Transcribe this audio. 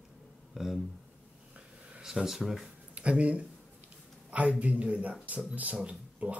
Sans serif? I mean, I've been doing that sort of block.